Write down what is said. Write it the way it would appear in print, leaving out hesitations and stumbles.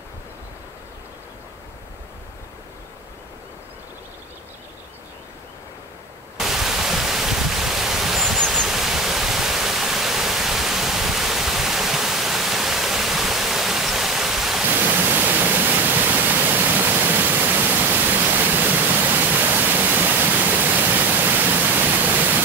(no speech)